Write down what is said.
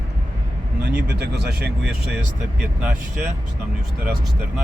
No niby tego zasięgu jeszcze jest te 15, czy tam już teraz 14.